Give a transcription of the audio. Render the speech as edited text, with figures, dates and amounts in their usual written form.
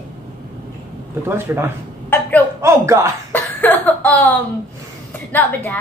Put the mustard on. No. Oh God! Not bedazzled.